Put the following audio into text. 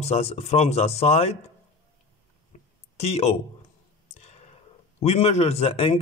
From the side TO. We measure the angle.